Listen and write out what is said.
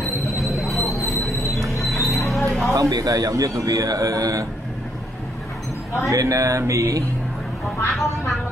Không biết là giống như quý vị ở bên Mỹ.